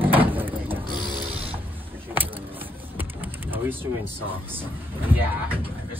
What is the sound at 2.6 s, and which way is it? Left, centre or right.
Vehicle, centre.